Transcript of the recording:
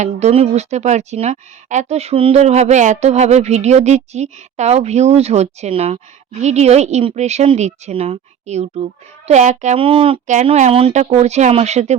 একদমই বুঝতে পারছি না। এত সুন্দরভাবে এতভাবে ভিডিও দিচ্ছি, তাও ভিউজ হচ্ছে না, ভিডিও ইমপ্রেশন দিচ্ছে না ইউটিউব। তো কেন এমনটা করছে আমার সাথে?